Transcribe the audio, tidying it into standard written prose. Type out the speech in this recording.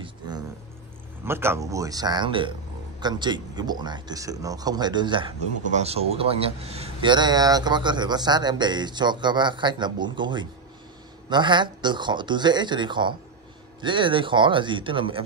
Mất cả một buổi sáng để căn chỉnh cái bộ này, thực sự nó không hề đơn giản với một cái vang số các bác nhé. Thì ở đây các bác có thể quan sát, em để cho các bác khách là 4 cấu hình. Nó hát từ khó, từ dễ cho đến khó. Dễ ở đây khó là gì? Tức là em.